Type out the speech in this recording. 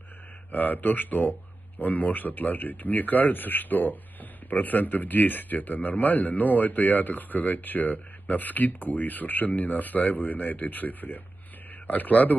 то, что он может отложить. Мне кажется, что процентов 10 это нормально, но это я, так сказать, навскидку и совершенно не настаиваю на этой цифре. Откладывать.